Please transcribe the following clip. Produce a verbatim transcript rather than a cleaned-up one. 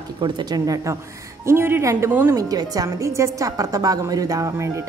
കൊടുത്തിട്ടുണ്ട് കേട്ടോ. ഇനി ഒരു രണ്ട് മൂന്ന് മിനിറ്റ് വെച്ചാൽ മതി, ജസ്റ്റ് അപ്പുറത്തെ ഭാഗം ഒരു ഇതാവാൻ വേണ്ടിയിട്ട്.